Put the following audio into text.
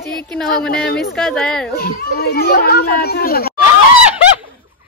যি কি নহওক, মানে মিছ কৰা যায় আৰু।